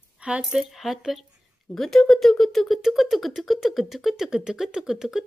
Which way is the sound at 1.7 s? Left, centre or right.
Centre.